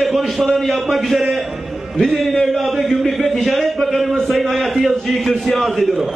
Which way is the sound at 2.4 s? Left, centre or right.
Centre.